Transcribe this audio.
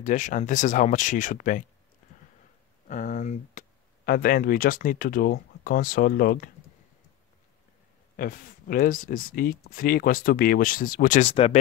Dish, and this is how much he should pay. And at the end we just need to do console log if res is 3 equals to b, which is the